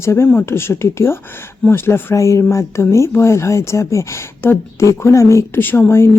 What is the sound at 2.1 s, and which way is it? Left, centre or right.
Speech, left.